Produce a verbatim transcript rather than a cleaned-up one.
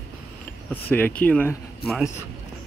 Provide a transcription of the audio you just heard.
Passei aqui, né? Mas